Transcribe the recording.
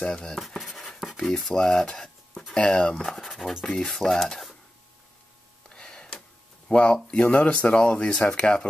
7, B flat, M, or B flat. Well, you'll notice that all of these have capital